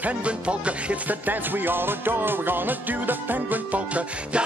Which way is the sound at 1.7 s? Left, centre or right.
Right.